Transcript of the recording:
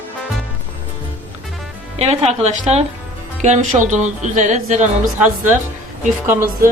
Evet arkadaşlar, görmüş olduğunuz üzere zironumuz hazır. Yufkamızı